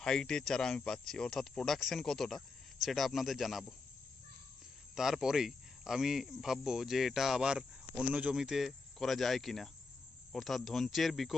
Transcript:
হাইটের চারা আমি পাচ্ছি, অর্থাৎ প্রোডাকশন কতটা সেটা আপনাদের জানাবো। তারপরেই আমি ভাববো যে এটা আবার অন্য জমিতে করা যায় কি না, অর্থাৎ ধঞ্চের বিকল্প।